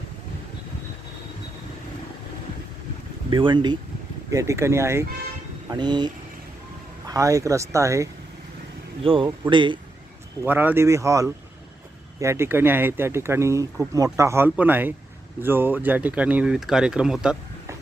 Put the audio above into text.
भिवंडी या ठिकाणी आहे आणि हा एक रस्ता आहे जो पुढे वराळदेवी हॉल या ठिकाणी आहे. त्या ठिकाणी खूप मोठा हॉल पण आहे जो ज्या ठिकाणी विविध कार्यक्रम होतात.